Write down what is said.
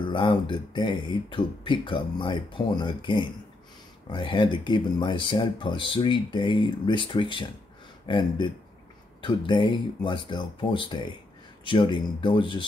Allowed day to pick up my phone again. I had given myself a 3-day restriction, and today was the fourth day. During those